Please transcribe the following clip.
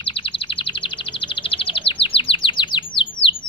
(no speech)